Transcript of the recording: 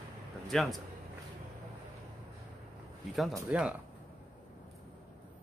长这样子，鱼缸长这样啊。